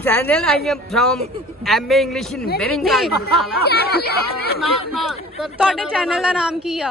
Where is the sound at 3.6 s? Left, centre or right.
Left.